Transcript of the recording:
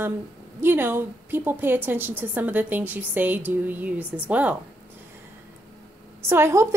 you know, people pay attention to some of the things you say, do, use as well. So I hope